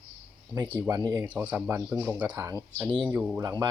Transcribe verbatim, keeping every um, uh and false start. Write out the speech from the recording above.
ไม่กี่วันนี้เองสองสามวันเพิ่งลงกระถาง อันนี้ยังอยู่หลังบ้าน